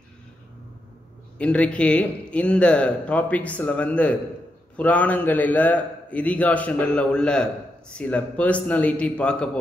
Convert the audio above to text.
இன்றைக்கு இந்த டாபிக்ஸில் வந்து புராணங்களில் இதிகாசங்களில் உள்ள சில பர்சனாலிட்டி பார்க்க.